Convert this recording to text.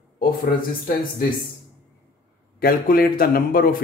Of resistance this. Calculate the number of